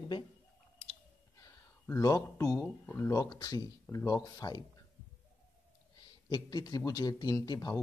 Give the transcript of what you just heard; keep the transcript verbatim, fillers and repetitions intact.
Log two log three log five একটি ত্রিভুজের তিনটি বাহু।